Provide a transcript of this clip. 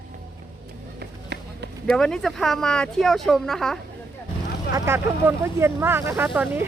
เดี๋ยววันนี้จะพามาเที่ยวชมนะคะ อากาศข้างบนก็เย็นมากนะคะ ตอนนี้